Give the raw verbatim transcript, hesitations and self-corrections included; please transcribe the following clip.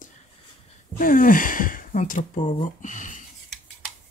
Eh, altro poco.